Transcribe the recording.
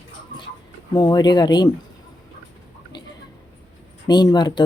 മോര് കറിയും മീൻ വറുത്തതും.